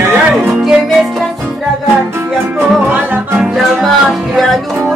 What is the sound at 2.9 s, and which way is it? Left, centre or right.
Music, right.